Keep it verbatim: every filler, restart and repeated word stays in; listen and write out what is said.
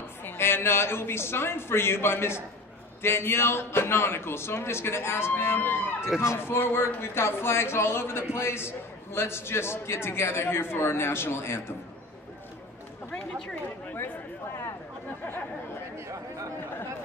And uh, it will be signed for you by Miss Danielle Anonical. So I'm just going to ask them to come forward. We've got flags all over the place. Let's just get together here for our national anthem. Behind the tree. Where's the flag?